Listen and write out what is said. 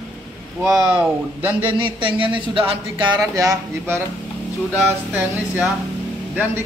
Wow, dan dia nih tanknya nih sudah anti karat ya, ibarat sudah stainless ya. Dan di